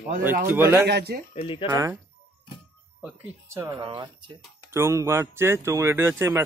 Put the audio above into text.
ওই কি বলে, হ্যাঁ, চোং বাঁধছে, চোং রেডি হচ্ছে।